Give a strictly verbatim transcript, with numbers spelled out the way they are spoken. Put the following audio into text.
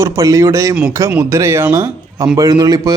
പള്ളിയുടെ മുഖമുദ്രയാണ്. അമ്പെഴുന്നള്ളിപ്പ്.